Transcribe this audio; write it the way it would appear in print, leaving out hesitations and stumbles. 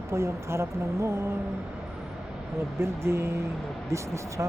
Po yung harap ng mall, mga building, mga business.